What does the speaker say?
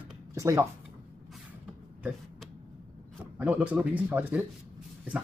Just lay it off. Okay. I know it looks a little bit easy how I just did it. It's not.